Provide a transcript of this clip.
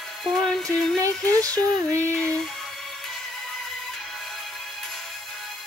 Born to make history.